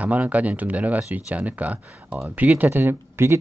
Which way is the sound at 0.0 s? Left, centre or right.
Right.